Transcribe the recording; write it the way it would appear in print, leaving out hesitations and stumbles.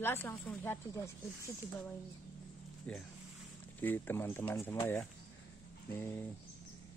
Jelas langsung lihat di deskripsi di bawah ini. Ya, jadi teman-teman semua ya, ini.